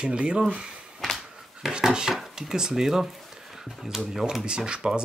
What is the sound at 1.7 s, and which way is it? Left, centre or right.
Dishes, centre.